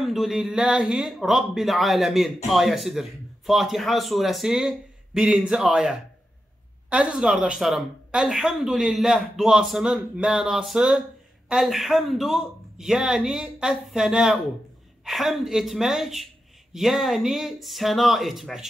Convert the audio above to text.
Elhamdülillahi Rabbil aləmin ayəsidir. Fatiha surəsi 1-ci ayə. Əziz qardaşlarım, Elhamdülillah duasının mənası Elhamdu yəni əs-sənəu, həmd etmək, yəni səna etmək.